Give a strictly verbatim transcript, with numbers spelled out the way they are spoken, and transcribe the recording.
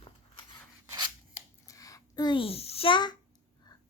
으이샤.